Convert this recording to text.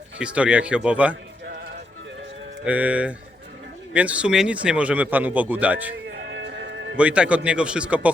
Historia Hiobowa. Więc w sumie nic nie możemy Panu Bogu dać, bo i tak od Niego wszystko pochodzi.